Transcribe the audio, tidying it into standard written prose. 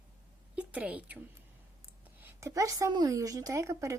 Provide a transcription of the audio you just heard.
І третю. Тепер саму нижню, та яка.